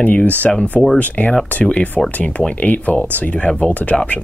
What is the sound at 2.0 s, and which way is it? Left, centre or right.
Speech, centre.